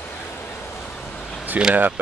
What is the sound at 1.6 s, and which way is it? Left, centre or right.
Speech, right.